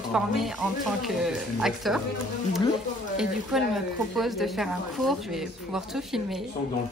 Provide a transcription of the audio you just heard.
Formée en tant qu'acteur. Et du coup, elle me propose de faire un cours. Je vais pouvoir tout filmer.